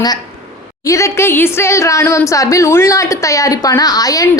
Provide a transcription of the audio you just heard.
இதற்கு இஸ்ரேல் ராணுவம் சார்பில் உள்நாட்டு தயாரிப்பான அயன்.